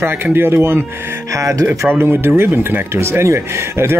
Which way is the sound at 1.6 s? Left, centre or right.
Right.